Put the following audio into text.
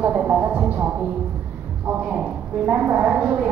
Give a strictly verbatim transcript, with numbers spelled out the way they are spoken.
佢哋睇得清楚啲。OK，remember。